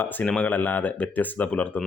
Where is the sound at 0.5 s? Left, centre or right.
Left.